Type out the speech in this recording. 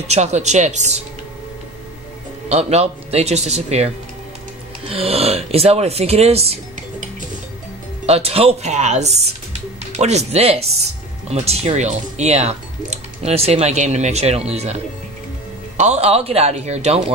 Chocolate chips. Oh, nope, they just disappear. Is that what I think it is? A topaz? What is this? A material. Yeah. I'm gonna save my game to make sure I don't lose that. I'll get out of here, don't worry.